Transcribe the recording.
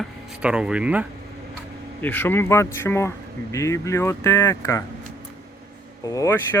Старовинна. І що ми бачимо? Бібліотека. Площа.